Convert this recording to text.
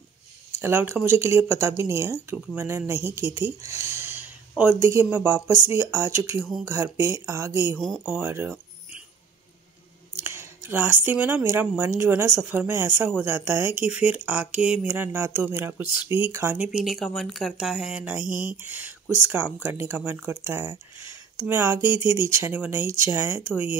Allowed का मुझे clear पता भी नहीं है क्योंकि मैंने नहीं की थी। और देखिए मैं वापस भी आ चुकी हूँ, घर पे आ गई हूँ। और रास्ते में ना मेरा मन जो है ना सफ़र में ऐसा हो जाता है कि फिर आके मेरा ना तो मेरा कुछ भी खाने पीने का मन करता है, ना ही कुछ काम करने का मन करता है। तो मैं आ गई थी, दीक्षा ने बनाई चाय, तो ये।